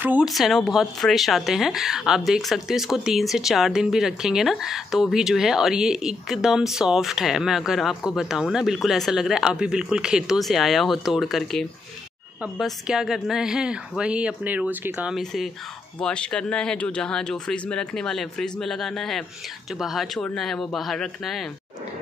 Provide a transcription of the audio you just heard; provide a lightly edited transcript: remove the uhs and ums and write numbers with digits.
Fruits हैं ना वो बहुत फ्रेश आते हैं। आप देख सकते हो इसको 3 से 4 दिन भी रखेंगे ना तो भी जो है, और ये एकदम सॉफ्ट है। मैं अगर आपको बताऊँ ना, बिल्कुल ऐसा लग रहा है अभी बिल्कुल खेतों से आया हो तोड़ करके। अब बस क्या करना है, वही अपने रोज़ के काम, इसे वॉश करना है, जो जहाँ जो फ्रिज में रखने वाले हैं फ्रिज में लगाना है, जो बाहर छोड़ना है वो बाहर रखना है।